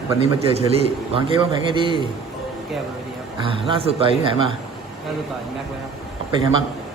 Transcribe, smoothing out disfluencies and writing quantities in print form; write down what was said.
วันนี้มาเจอเชอรี่วางเกมวางแผนไงดี แก้มือดีครับ ล่าสุดต่อยที่ไหนมา น่าจะต่อยแม็กไว้ครับ เป็นไงบ้าง